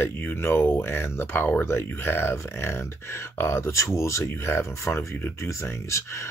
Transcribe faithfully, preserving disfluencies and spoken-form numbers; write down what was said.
You know and the power that you have and uh, the tools that you have in front of you to do things.